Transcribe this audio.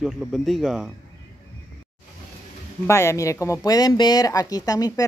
Dios los bendiga. Vaya, mire, como pueden ver, aquí están mis perritos.